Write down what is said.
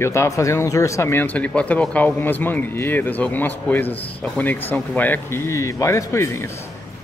Eu tava fazendo uns orçamentos ali para trocar algumas mangueiras, algumas coisas, a conexão que vai aqui, várias coisinhas.